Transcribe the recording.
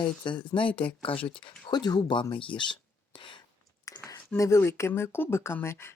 Знаєте, як кажуть, хоч губами їж. Невеликими кубиками.